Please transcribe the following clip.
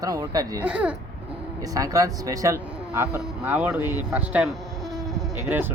ఉడక ఈ Sankranti special offer. మావాడు ఈ ఫస్ట్ టైం ఎగరేసుడు.